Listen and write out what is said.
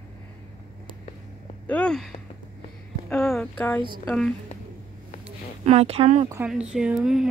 Guys, my camera can't zoom.